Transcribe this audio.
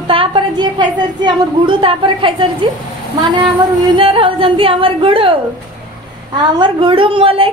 ତାପରେ ଯିଏ ଖାଇସାରିଛି ଆମର ଗୁଡୁ, ତାପରେ ଖାଇସାରିଛି, ମାନେ ଆମର ୱିନର ହଉଛନ୍ତି ଆମର ଗୁଡୁ। ଆମର ଗୁଡୁ ମଲେ।